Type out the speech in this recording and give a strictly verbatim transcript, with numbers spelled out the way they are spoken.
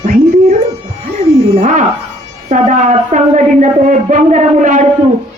వైవీరులు బాలవీరులా సదా సంఘటినతో బొంగరములాడుతూ.